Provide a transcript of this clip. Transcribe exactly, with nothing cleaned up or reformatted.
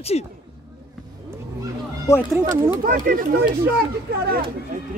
Pô, é trinta minutos? Vai que eles estão em choque, caralho!